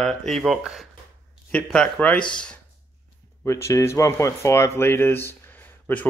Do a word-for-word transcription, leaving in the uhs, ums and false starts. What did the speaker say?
Uh, Evoc Hip Pack Race, which is one point five litres, which will